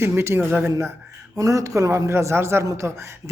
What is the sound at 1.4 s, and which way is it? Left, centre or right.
A man's voice, right.